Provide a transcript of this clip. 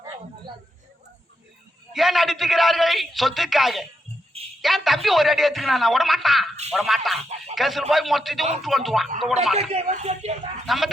ஏன் அடித்துக்கிறார்கள்? சொத்துக்காக. ஏன் தம்பி ஒரு அடி எடுத்துக்கினா நான் விட மாட்டான், விட மாட்டான். கேஸில் போய் மொத்தத்தையும் விட்டு வந்துருவான். இங்க விட மாட்டான். நம்ம.